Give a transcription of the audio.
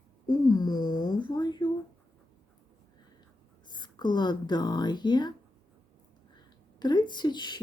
Умовою складає 36.